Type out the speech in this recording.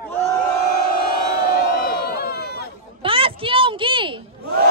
Baski Ongi.